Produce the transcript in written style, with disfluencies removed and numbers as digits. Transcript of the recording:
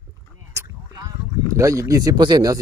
เหลืออีก 20 เปอร์เซ็นต์ เดี๋ยว